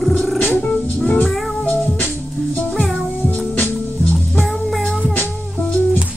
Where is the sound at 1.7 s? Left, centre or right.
Left.